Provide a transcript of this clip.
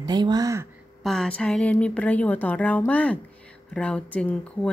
ได้ว่าป่าชายเลนมีประโยชน์ต่อเรามาก เราจึงควร